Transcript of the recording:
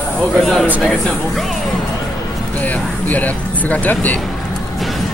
Oh yeah, we forgot to update.